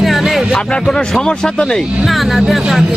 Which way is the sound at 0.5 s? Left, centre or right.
Centre.